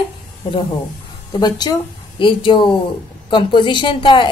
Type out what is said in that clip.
रहो। तो बच्चों, ये जो कंपोजिशन था।